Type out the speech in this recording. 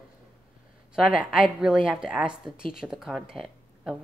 So I'd really have to ask the teacher the content of